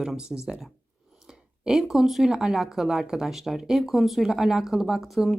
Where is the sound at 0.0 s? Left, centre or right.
Centre.